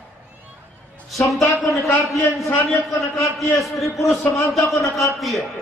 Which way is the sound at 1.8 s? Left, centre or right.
Left.